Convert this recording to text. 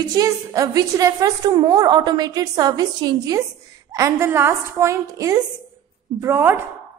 Which refers to more automated service changes. And the last point is broad.